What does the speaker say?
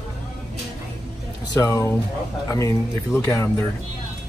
So, I mean, if you look at them, they're